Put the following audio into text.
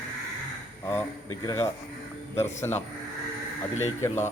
ആ വിഗ്രഹ ദർശനം, അതിലേക്കുള്ള.